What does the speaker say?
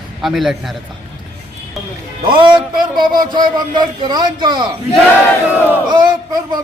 आम्ही लढणारच आहोत. डॉक्टर बाबासाहेब आंबेडकरांचा, डॉक्टर.